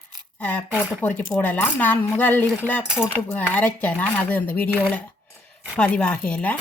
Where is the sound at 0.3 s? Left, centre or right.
Left.